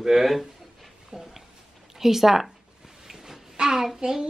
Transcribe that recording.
There. Who's that? Abby.